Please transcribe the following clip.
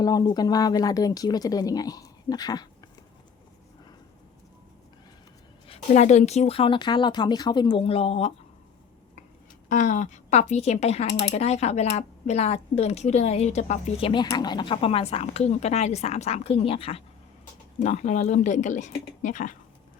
ลองดูกันว่าเวลาเดินคิ้วเราจะเดินยังไงนะคะ เวลาเดินคิ้วเขานะคะ เราทำให้เขาเป็นวงล้อ ปรับฝีเข็มไปห่างหน่อยก็ได้ค่ะ เวลาเดินคิ้วเดินอะไรจะปรับฝีเข็มให้ห่างหน่อยนะคะ ประมาณ3 ครึ่งก็ได้หรือ3 3 ครึ่งเนี่ยค่ะ เนาะแล้วเราเริ่มเดินกันเลยเนี่ยค่ะ